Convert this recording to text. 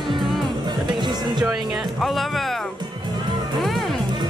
I think she's enjoying it. I love it.